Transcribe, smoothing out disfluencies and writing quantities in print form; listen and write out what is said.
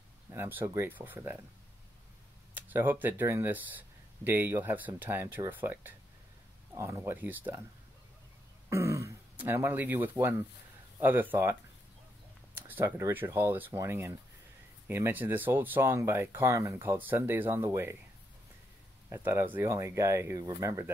And I'm so grateful for that. So I hope that during this day you'll have some time to reflect on what he's done. And I want to leave you with one other thought. I was talking to Richard Hall this morning, and he mentioned this old song by Carmen called Sunday's on the Way. I thought I was the only guy who remembered that.